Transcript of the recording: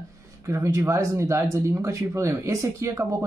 Que eu já vendi várias unidades ali, nunca tive problema. Esse aqui acabou.